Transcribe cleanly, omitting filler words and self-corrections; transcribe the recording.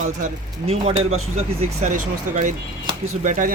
Pulsar new model বা Suzuki Gixxer এই সমস্ত গাড়ির কিছু ব্যাটারি।